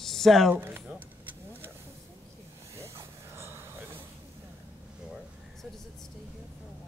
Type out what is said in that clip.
So There you go. Wonderful, thank you. Yeah. So does it stay here for a while?